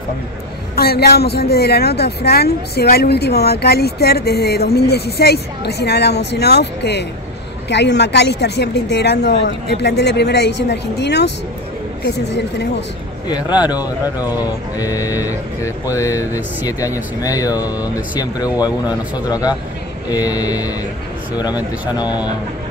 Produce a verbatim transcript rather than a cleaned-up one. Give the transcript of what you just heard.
Familia. Hablábamos antes de la nota, Fran, se va el último Mac Allister desde dos mil dieciséis, recién hablamos en off que, que hay un Mac Allister siempre integrando el plantel de Primera División de Argentinos. ¿Qué sensaciones tenés vos? Sí, es raro, es raro eh, que después de, de siete años y medio, donde siempre hubo alguno de nosotros acá, eh, seguramente ya no,